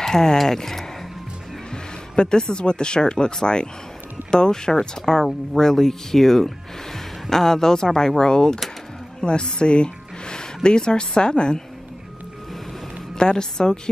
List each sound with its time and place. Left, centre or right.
0.0 s speech: centre
1.7 s speech: left
13.2 s speech: left